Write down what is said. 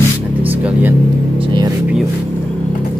Nanti sekalian saya review.